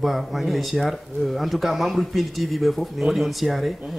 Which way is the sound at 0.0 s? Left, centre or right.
Centre.